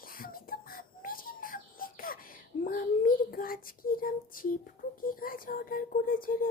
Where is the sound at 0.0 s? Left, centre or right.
Left.